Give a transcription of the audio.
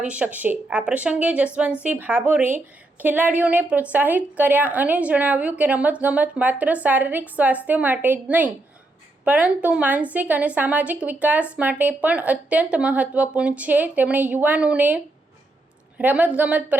શકશે. આ પ્રસંગે જસવંતસિંહ ભાભોરે ખેલાડીઓને પ્રોત્સાહિત કર્યા અને જણાવ્યું કે રમતગમત માત્ર શારીરિક સ્વાસ્થ્ય માટે જ નહીં, પરંતુ માનસિક અને સામાજિક વિકાસ માટે પણ અત્યંત મહત્વપૂર્ણ છે. તેમણે યુવાનોને રમતગમત.